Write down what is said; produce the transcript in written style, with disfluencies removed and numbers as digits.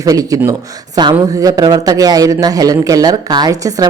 പ്രതിഫലിക്കുന്നു. സാമൂഹിക പ്രവർത്തകയായിരുന്ന Helen Keller കാഴ്ച.